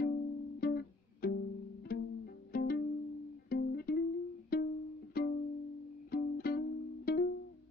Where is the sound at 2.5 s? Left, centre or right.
Left.